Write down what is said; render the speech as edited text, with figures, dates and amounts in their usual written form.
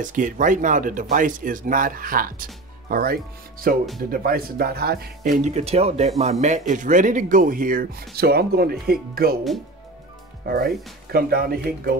Get right now, the device is not hot. All right, so the device is not hot, and you can tell that my mat is ready to go here. So I'm going to hit go. All right, come down and hit go.